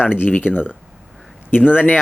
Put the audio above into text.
ജീവിക്കുന്നത്. ഇന്ന് തന്നെ.